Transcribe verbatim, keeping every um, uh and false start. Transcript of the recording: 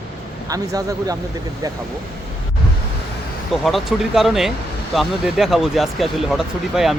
আমি যা যা করি আপনাদেরকে দেখাবো। তো হঠাৎ ছুটির কারণে তো আপনাদের দেখাবো যে আজকে আসলে হঠাৎ ছুটি পাই আমি।